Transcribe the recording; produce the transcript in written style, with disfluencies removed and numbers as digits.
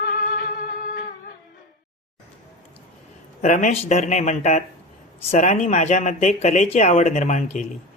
रमेश धरणे म्हणतात, सरांनी माझ्यामध्ये कलेची आवड निर्माण केली.